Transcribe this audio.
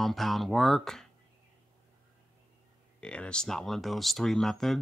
Compound work, and it's not one of those three methods.